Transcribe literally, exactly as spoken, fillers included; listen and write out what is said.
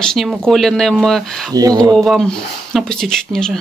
Колиным уловом. Опусти чуть ниже.